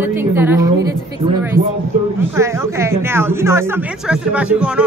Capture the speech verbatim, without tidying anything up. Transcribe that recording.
The things that I needed to fix in the race. Okay, okay. Now, you know, it's something interesting about you going on.